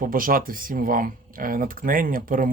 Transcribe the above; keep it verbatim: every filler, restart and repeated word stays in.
Побажати всім вам е, натхнення, перемоги.